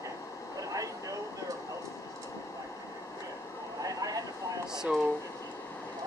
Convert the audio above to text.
So.